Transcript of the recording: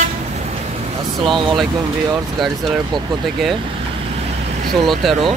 আসসালামু আলাইকুম ভিউয়ার্স, গাড়ি সেলারের পক্ষ থেকে 16-13।